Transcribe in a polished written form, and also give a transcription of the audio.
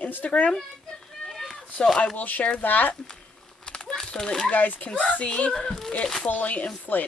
Instagram, so I will share that so that you guys can see it fully inflated.